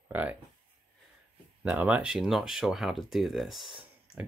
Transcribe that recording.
Right. Now I'm actually not sure how to do this.